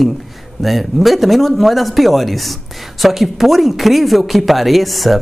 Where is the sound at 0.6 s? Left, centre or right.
Centre.